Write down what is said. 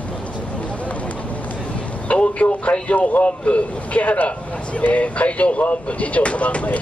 東京海上保安部木原、海上保安部次長様。